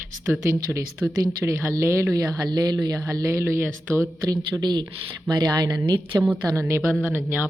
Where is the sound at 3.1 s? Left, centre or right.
Right.